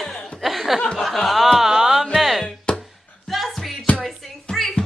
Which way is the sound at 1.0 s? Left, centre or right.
Centre.